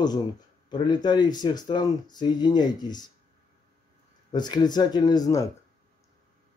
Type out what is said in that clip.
Лозунг: «Пролетарии всех стран, соединяйтесь!» Восклицательный знак.